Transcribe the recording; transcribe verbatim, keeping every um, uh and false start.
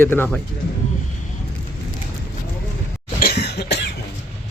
যাতে না হয়।